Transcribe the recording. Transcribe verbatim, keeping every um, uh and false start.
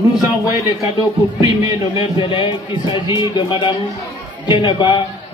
Nous envoyer des cadeaux pour primer nos meilleurs élèves. Il s'agit de Madame Djeneba.